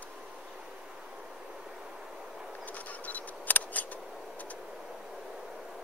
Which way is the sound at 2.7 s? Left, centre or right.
Left.